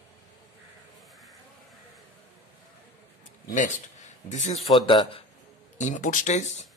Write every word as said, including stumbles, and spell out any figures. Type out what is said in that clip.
Next, this is for the input stage.